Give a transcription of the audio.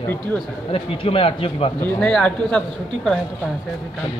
PTO साहब। अरे PTO, मैं आरटीओ की बात कर रहा हूँ। नहीं, आरटीओ साहब छुट्टी पर हैं तो कहाँ से अभी काम।